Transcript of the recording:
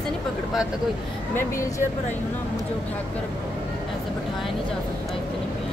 नहीं पकड़ पाता कोई। मैं व्हील चेयर पर आई हूँ ना, मुझे उठाकर ऐसे बैठाया नहीं जा सकता, इतनी।